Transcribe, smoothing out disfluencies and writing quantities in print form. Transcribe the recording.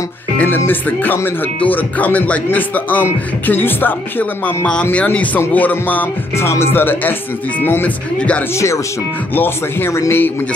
In the midst of coming, her daughter coming like Mr. Can you stop killing my mommy? I need some water, mom. Time is of the essence. These moments, you gotta cherish them. Lost a hearing aid when your